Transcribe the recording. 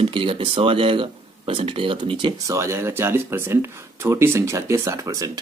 की जगह पे 100 आ जाएगा, परसेंट हट जाएगा तो नीचे 100 आ जाएगा। 40% छोटी संख्या के 60%।